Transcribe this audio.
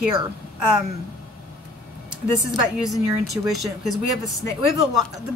Here. This is about using your intuition, because we have a snake. We have the